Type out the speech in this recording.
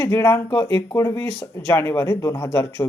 दिनांक 19 जानेवारी 2024.